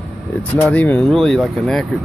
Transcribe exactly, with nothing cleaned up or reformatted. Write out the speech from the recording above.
It's not even really like an accurate.